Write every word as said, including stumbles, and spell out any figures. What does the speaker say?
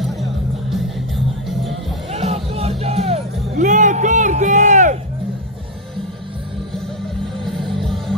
Leokorder!